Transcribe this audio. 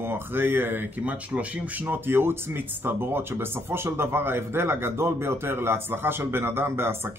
אחרי כמעט 30 שנות ייעוץ מצטברות, שבסופו של דבר ההבדל הגדול ביותר להצלחה של בן אדם בעסקים.